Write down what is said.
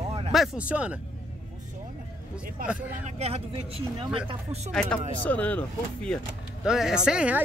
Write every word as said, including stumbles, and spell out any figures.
Mas funciona? Funciona. Ele passou lá na guerra do Vietnã, mas tá funcionando. Aí tá funcionando, confia. Então é cem reais.